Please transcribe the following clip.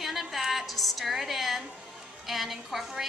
Of that, just stir it in and incorporate.